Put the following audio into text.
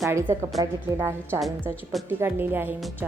साडीचा कपडा घेतलेला आहे, 4 इंचाची पट्टी काढलेली आहे मी.